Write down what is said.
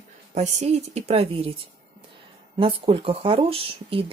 Посеять и проверить, насколько хорош и